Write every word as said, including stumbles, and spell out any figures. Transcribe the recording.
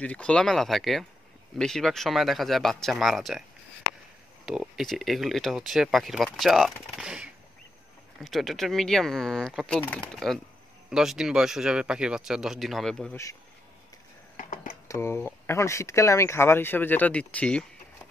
যদি খোলামেলা থাকে বেশিরভাগ সময় দেখা যায় বাচ্চা মারা যায়। তো এই যে এগুলো, এটা হচ্ছে পাখির বাচ্চা। তো এটা একটা মিডিয়াম, কত দশ দিন বয়স হয়ে যাবে পাখির বাচ্চা, দশ দিন হবে বয়স। তো এখন শীতকালে আমি খাবার হিসাবে যেটা দিচ্ছি,